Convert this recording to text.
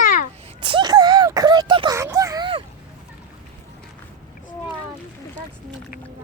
지금 그럴 때가 아니야. 우와, 진짜 진짜.